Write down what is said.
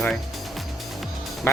হয়।